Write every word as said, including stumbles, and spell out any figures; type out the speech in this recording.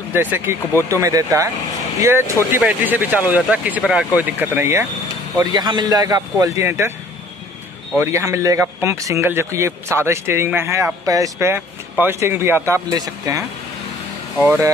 जैसे कि कुबोटो में देता है। ये छोटी बैटरी से भी चालू हो जाता है, किसी प्रकार की कोई दिक्कत नहीं है। और यहाँ मिल जाएगा आपको अल्टरनेटर, और यहाँ मिल जाएगा पंप सिंगल, जो कि ये सादा स्टीयरिंग में है। आप इस पर पावर स्टीयरिंग भी आता है, आप ले सकते हैं। और।